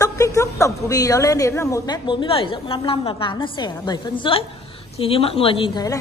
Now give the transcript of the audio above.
Kích thước tổng phủ bì nó lên đến là 1m47, rộng 55 và ván là xẻ là 7,5 phân. Thì như mọi người nhìn thấy này.